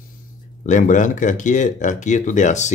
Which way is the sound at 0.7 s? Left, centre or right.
Left.